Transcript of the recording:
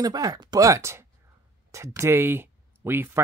In the back, but today we